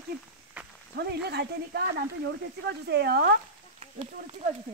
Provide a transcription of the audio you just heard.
저는 일로 갈 테니까 남편 요렇게 찍어주세요. 이쪽으로 찍어주세요.